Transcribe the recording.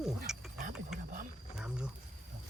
น้ำเป็นพุทธบอม งามอยู่